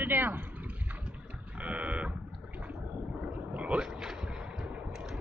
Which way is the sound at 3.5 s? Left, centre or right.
Right.